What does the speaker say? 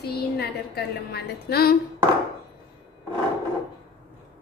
እናደርጋለን ማለት ነው።